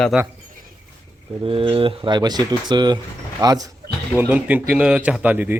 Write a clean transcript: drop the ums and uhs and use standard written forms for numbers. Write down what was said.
आता तर रायबा शेटूच आज दोन दोन तीन तीन चाहता आली ती.